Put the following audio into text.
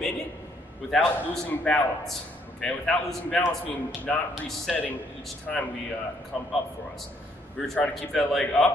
Minute without losing balance. Okay, without losing balance meaning not resetting each time we come up for us. We were trying to keep that leg up.